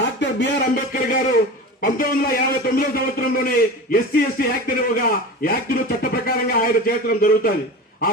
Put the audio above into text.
Doctor BR Ambedkar గారు 1989వ సంవత్సరంలోనే SC ST act అని ఒక యాక్ట్ ను చట్ట ప్రకారంగా ఆయన చేర్చడం జరుగుతుంది.